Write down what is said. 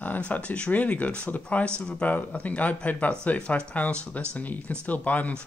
In fact, it's really good for the price of about, I think I paid about £35 for this, and you can still buy them for